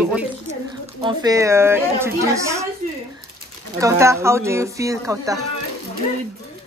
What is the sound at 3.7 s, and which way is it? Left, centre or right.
Speech, centre.